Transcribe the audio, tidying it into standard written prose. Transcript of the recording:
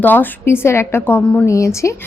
10 পিসের একটা কম্বো নিয়েছি।